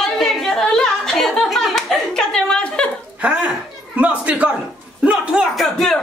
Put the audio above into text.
कते मस्त। हां मस्ती कर नटुआ के।